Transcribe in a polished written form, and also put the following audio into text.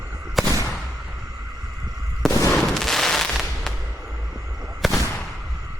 (no speech)